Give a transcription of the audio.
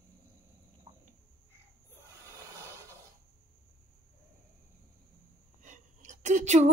ତୁ।